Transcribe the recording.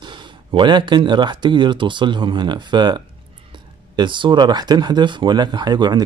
ولكن راح تقدر توصلهم هنا. فالصورة راح تنحذف، ولكن حيقعد عندك.